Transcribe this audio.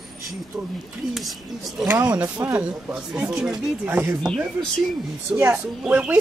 She told me, "Please, please take וואו, נפל. Making a video. I have never seen him so, so Yeah, when we